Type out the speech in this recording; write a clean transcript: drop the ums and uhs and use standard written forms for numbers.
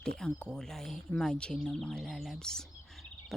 Ang kulay. Imagine, no, mga lalabs.